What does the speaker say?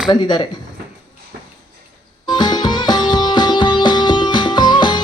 ಬಂದಿದ್ದಾರೆ.